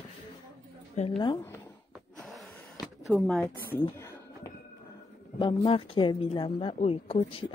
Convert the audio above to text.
Là tomati bamarke ya bilamba oyo ekoti.